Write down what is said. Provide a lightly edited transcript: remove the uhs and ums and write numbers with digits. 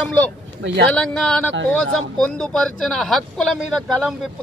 తెలంగాణ కోసం పొందుపరిచిన హక్కుల మీద గలం విప్పు.